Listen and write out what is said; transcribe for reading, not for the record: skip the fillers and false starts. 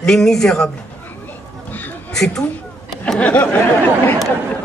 Les Misérables. C'est tout.